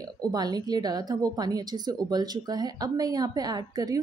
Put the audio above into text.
उबालने के लिए डाला था वो पानी अच्छे से उबल चुका है। अब मैं यहाँ पे ऐड कर रही हूँ।